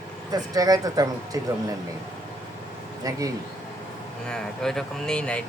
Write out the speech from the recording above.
তো টাকাই তো তেমন ঠিক রকম নেন নেই নাকি? না, ওই রকম নেই নাই।